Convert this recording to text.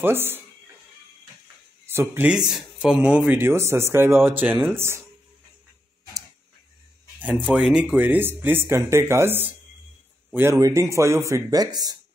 Us. So please, for more videos, subscribe our channels, and for any queries, please contact us. We are waiting for your feedbacks.